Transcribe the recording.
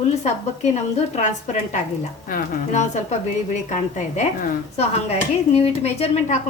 Full ಸಬ್ಬಕ್ಕಿ ನಮ್ದು transparent ಆಗಿಲ್ಲ, ಇನ್ನೊಂದ್ ಸ್ವಲ್ಪ ಬಿಳಿ ಬಿಳಿ ಕಾಣ್ತಾ ಇದೆ. ಸೊ ಹಾಗಾಗಿ ನೀವು ಇಟ್ಟು ಮೆಜರ್ಮೆಂಟ್ ಹಾಕೊಂಡು.